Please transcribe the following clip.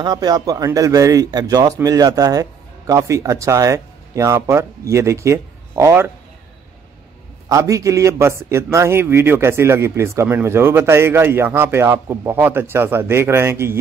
यहाँ पे आपको अंडरबेरी एग्जॉस्ट मिल जाता है, काफ़ी अच्छा है यहाँ पर, ये देखिए। और अभी के लिए बस इतना ही। वीडियो कैसी लगी प्लीज़ कमेंट में ज़रूर बताइएगा। यहाँ पे आपको बहुत अच्छा सा देख रहे हैं कि।